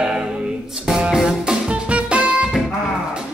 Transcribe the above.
Ah.